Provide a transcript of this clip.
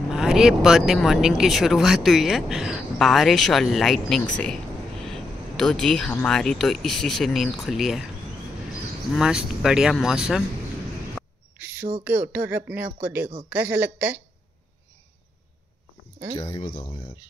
हमारी birthday morning की शुरुआत हुई है बारिश और लाइटनिंग से। तो जी हमारी तो इसी से नींद खुली है। मस्त बढ़िया मौसम। सो के उठो और अपने आप को देखो कैसा लगता है। क्या ही बताऊं यार।